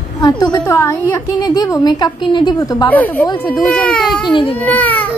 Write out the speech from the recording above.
আর তোকে তো ইয়া কিনে দিব, মেকআপ কিনে দিব তো, বাবা তো বলছে দুজনকেই কিনে দিবে।